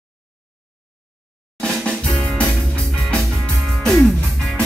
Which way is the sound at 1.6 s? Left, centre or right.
Centre.